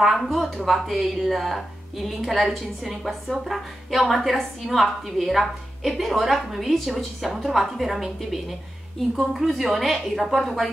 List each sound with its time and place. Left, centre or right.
0.0 s a woman's voice: centre